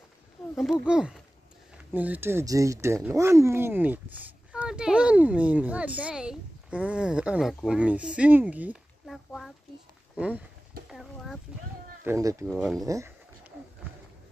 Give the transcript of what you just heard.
Ambogo, niletee Jaden. 1 minute. 1 minute. One day. Anakumisingi. Nako wapi? Hmm? Nako wapi? Twende tuone.